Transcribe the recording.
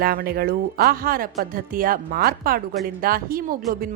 ಬದಲಾವಣೆಗಳು, ಆಹಾರ ಪದ್ಧತಿಯ ಮಾರ್ಪಾಡುಗಳಿಂದ ಹಿಮೋಗ್ಲೋಬಿನ್.